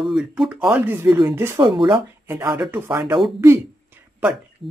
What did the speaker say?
We will put all this value in this formula in order to find out B. But